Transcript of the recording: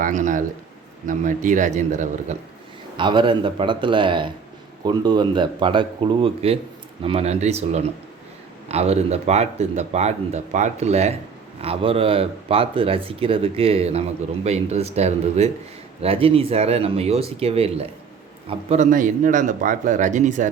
வாங்கினார் நம்ம டி ராஜேந்தர் அவர்கள். அவர் அந்த படத்தில் கொண்டு வந்த படக்குழுவுக்கு நம்ம நன்றி சொல்லணும். அவர் இந்த பாட்டில் அவரை பார்த்து ரசிக்கிறதுக்கு நமக்கு ரொம்ப இன்ட்ரெஸ்ட்டாக இருந்தது. ரஜினி சாரை நம்ம யோசிக்கவே இல்லை. அப்புறம் தான் என்னடா அந்த பாட்டில் ரஜினி சார்.